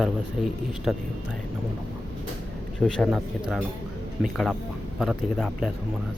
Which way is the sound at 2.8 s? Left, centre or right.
Centre.